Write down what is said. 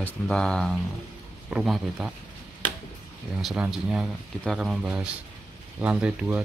Tentang rumah petak. Yang selanjutnya kita akan membahas lantai 2.